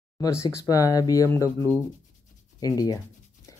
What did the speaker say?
Number 6 पर आया BMW India.